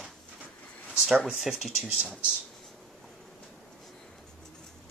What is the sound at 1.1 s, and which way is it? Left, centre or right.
Speech, right.